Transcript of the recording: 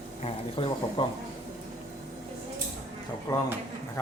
อันนี้เขาเรียกว่าเขากล้อง เขากล้องนะครับ